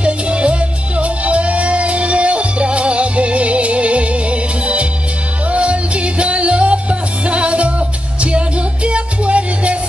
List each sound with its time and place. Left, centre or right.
0.0 s music: right